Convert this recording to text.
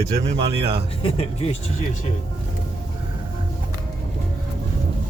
Jedziemy, Malina. 210.